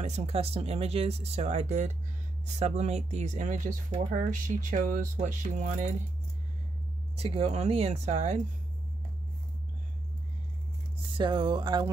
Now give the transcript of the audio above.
Some custom images, so I did sublimate these images for her. She chose what she wanted to go on the inside. So I